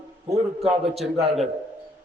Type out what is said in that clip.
போருக்காக சென்றார்கள்.